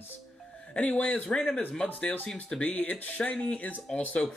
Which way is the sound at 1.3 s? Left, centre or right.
Left.